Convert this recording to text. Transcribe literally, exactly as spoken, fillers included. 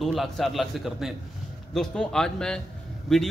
दो लाख चार लाख से करते हैं। दोस्तों आज मैं वीडियो।